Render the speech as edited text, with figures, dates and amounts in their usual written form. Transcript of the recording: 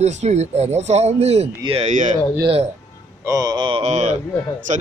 The street, then. That's what I mean. Yeah, yeah. Yeah, yeah. Oh, oh, oh. Yeah, yeah. So.